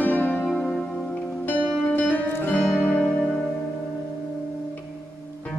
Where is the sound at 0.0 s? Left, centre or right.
Left.